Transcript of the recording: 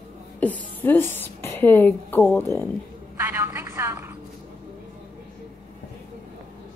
Is this pig golden? I don't think so.